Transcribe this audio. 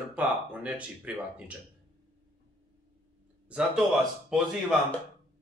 Trpa u nečiji privatni džep. Zato vas pozivam.